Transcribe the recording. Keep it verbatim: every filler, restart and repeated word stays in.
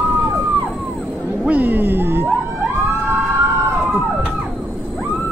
Wee.